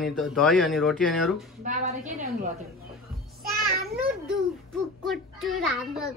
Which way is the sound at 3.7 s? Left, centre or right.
Right.